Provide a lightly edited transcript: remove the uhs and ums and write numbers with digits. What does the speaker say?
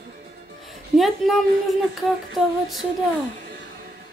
Нет, нам нужно как-то вот сюда.